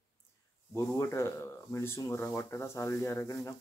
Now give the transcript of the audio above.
බොරුවට මිනිසුන්ව රවට්ටලා සල්ලි අරගෙන නිකන්.